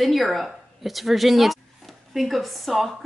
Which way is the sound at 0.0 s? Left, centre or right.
Centre.